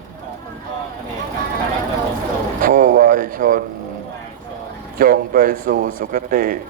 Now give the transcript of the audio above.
ผู้วายชน จงไปสู่สุคติ